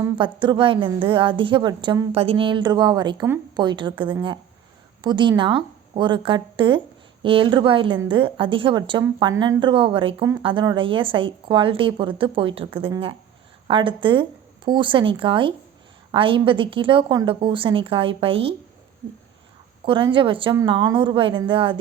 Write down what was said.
10 ரூபாயிலேருந்து அதிகபட்சம் 17 ரூபா வரைக்கும் போயிட்டுருக்குதுங்க. புதினா ஒரு கட்டு 7 ரூபாயிலேருந்து அதிகபட்சம் 12 ரூபா வரைக்கும் அதனுடைய குவாலிட்டியை பொறுத்து போயிட்டுருக்குதுங்க. அடுத்து பூசணிக்காய் 50 கிலோ கொண்ட பூசணிக்காய் பை குறைஞ்சபட்சம் 400 ரூபாயிலேருந்து.